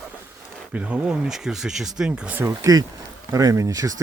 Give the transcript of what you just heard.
Підголовнички, все чистенько, все окей. Ремені чистенькі.